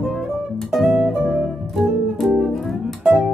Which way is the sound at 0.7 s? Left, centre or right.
Centre.